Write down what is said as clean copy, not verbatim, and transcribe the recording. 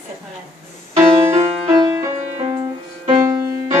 (no speech)